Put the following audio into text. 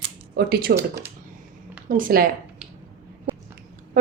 ഒട്ടിച്ചു കൊടുക്കും. മനസ്സിലായോ?